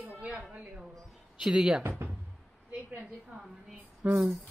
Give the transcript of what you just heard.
ꯍꯧꯕ ꯌꯥꯕ ꯈꯔ ꯂꯩꯍꯧꯔꯣ꯫ ꯁꯤꯗꯒꯤ? ꯁꯤꯗꯩ ꯄ꯭ꯔꯦꯝꯖꯤꯠ ꯐꯪꯉꯝꯃꯅꯤ꯫